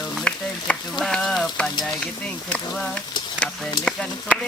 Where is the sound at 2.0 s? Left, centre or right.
Centre.